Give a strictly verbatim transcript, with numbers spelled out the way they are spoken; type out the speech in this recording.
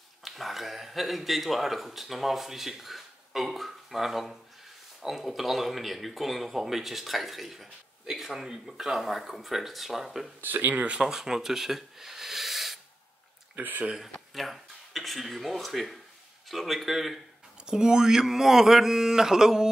Maar uh, ik deed wel aardig goed. Normaal verlies ik ook, maar dan op een andere manier. Nu kon ik nog wel een beetje een strijd geven. Ik ga nu me klaarmaken om verder te slapen. Het is één uur s'nachts ondertussen. Dus uh, ja, ik zie jullie morgen weer. Slaap lekker. Goedemorgen, hallo.